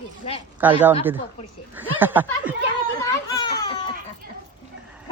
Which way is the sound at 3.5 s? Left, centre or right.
Centre.